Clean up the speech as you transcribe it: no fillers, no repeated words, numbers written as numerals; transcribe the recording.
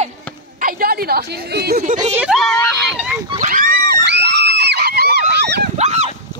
ไอดอลดิเนาะ